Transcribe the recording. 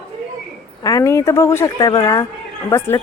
आणि इथं बघू शकताय बघा, बसलेत.